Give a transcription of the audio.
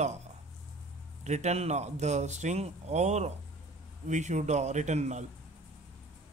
Return the string or we should return null.